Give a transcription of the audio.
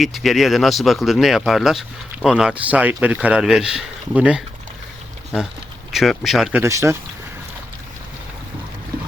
Gittikleri yerde nasıl bakılır, ne yaparlar? Onu artık sahipleri karar verir. Bu ne? Heh, çökmüş arkadaşlar.